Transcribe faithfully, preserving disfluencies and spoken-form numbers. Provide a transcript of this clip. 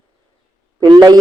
பிள்ளை.